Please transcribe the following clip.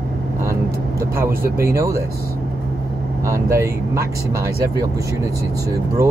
And the powers that be know this, and they maximise every opportunity to